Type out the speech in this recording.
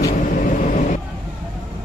(no speech)